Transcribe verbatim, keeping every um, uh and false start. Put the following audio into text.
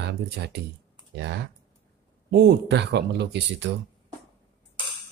Hampir jadi ya. Mudah kok melukis itu.